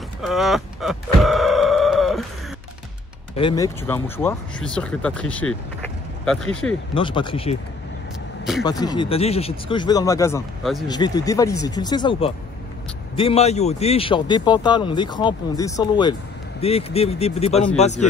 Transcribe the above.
Eh mec, tu veux un mouchoir? Je suis sûr que t'as triché. T'as triché? Non, j'ai pas triché. J'ai pas triché. T'as dit j'achète ce que je veux dans le magasin. Vas-y. Je vais te dévaliser. Tu le sais ça ou pas? Des maillots, des shorts, des pantalons, des crampons, des sarouels, des ballons de basket.